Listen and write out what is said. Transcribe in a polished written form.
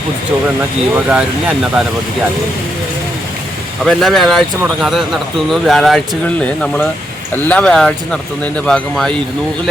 പൊതിച്ചോറ് എന്ന ജീവകാരുണ്യ അന്നദാന പദ്ധതി ആരംഭിച്ചു. അപ്പോൾ എല്ലാ വ്യാഴാഴ്ച മുടങ്ങാതെ നടത്തുന്നു. വ്യാഴാഴ്ചകളിൽ നമ്മൾ എല്ലാ വ്യാഴാഴ്ച നടത്തുന്നതിന്റെ ഭാഗമായി 200-ലേറെ.